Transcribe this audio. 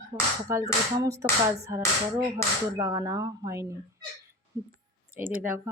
সকাল থেকে সমস্ত কাজ সারার পরেও ঘরদোর বাগানো হয়নি। এই যে দেখো।